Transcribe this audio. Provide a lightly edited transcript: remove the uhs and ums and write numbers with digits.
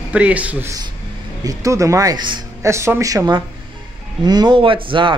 Preços e tudo mais, é só me chamar no WhatsApp.